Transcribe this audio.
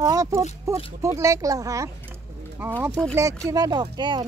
อ๋อพุดเล็กเหรอคะ อ๋อพุดเล็กคิดว่าดอกแก้ว